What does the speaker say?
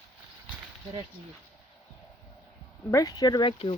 Черешні є. Без черв'яків.